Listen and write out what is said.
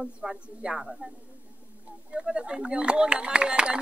20 Jahre. 横田先生をもう長い間。